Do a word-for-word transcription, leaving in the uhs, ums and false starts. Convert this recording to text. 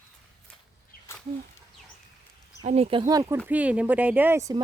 อันนี้ก็เฮือนคุณพี่นี่บ่ได้เด้อสิ.